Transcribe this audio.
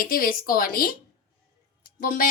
అయితే వేసుకోవాలి. బొంబాయి.